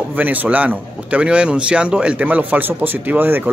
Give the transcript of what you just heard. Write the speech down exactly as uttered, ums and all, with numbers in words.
Venezolano. Usted ha venido denunciando el tema de los falsos positivos desde Colombia.